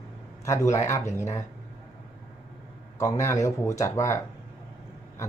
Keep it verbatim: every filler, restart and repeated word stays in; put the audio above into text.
ถ้าดู line up อย่างนี้นะ กองหน้าลิเวอร์พูลจัดว่า